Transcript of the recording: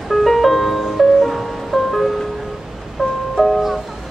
(no speech)